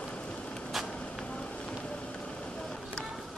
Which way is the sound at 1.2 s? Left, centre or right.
Left.